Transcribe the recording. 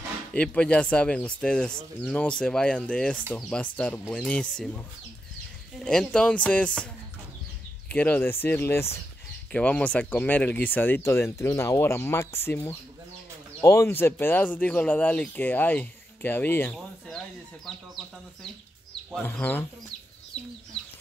Y pues ya saben ustedes, no se vayan de esto, va a estar buenísimo. Entonces, quiero decirles que vamos a comer el guisadito de entre una hora máximo. 11 pedazos dijo la Dali que hay, que había. 11 hay, dice, ¿cuánto va contando usted? 4. Ajá. 5.